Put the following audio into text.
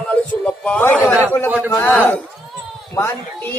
சொல்லப்பா. மான்குட்டி.